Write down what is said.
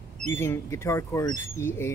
Using guitar chords E, A,